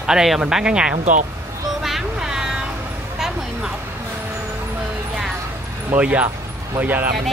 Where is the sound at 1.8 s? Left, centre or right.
Centre.